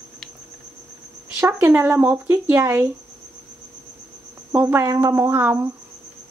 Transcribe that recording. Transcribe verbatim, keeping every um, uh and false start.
Shopkins này là một chiếc giày màu vàng và màu hồng.